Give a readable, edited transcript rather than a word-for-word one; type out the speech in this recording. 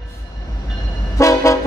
(no speech)